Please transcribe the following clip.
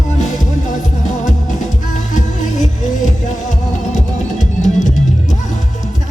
ให้คนอดสอนอายเคยจอง มา